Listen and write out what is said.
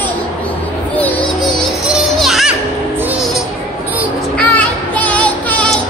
A, B, C, D, E, F, G, H, I, J, K.